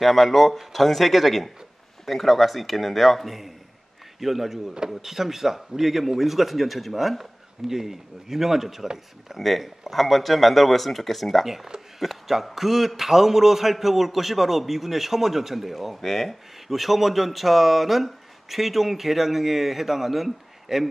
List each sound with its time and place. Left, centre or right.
0.0 s a man's voice: centre
9.4 s a man's voice: centre
11.4 s a man's voice: centre